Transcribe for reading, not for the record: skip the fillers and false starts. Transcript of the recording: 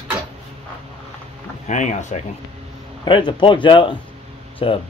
Hang on a second. All right, the plug's out. It's a